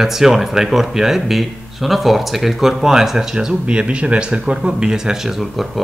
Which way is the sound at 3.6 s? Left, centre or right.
Right.